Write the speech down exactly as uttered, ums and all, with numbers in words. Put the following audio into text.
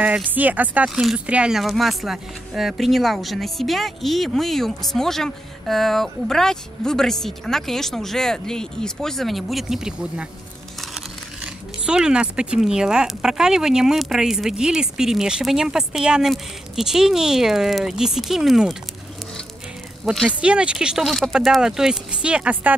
Все остатки индустриального масла приняла уже на себя, и мы ее сможем убрать, выбросить. Она, конечно, уже для использования будет непригодна. Соль у нас потемнела. Прокаливание мы производили с перемешиванием постоянным в течение десяти минут. Вот на стеночки, чтобы попадало, то есть все остатки.